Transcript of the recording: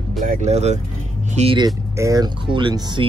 Black leather, heated and cooling seat.